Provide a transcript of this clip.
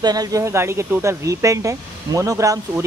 Panel जो है गाड़ी के टोटल रीपेंट है, मोनोग्राम्स।